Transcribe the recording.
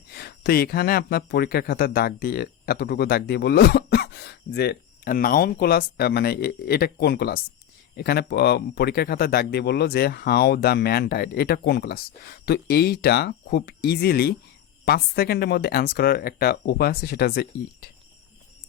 তো এখানে আপনার পরীক্ষার খাতায় দাগ দিয়ে, এতটুকু দাগ দিয়ে বললো যে নাউন ক্লজ, মানে এটা কোন ক্লজ। এখানে পরীক্ষার খাতায় দাগ দিয়ে বললো যে how the man died, এটা কোন ক্লজ। তো এইটা খুব ইজিলি 5 সেকেন্ডের মধ্যে অ্যান্সার করার একটা উপায় আছে, সেটা হচ্ছে ইট।